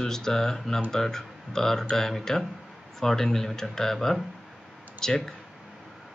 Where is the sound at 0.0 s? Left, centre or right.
Centre.